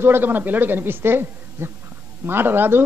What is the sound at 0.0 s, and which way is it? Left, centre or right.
Speech, right.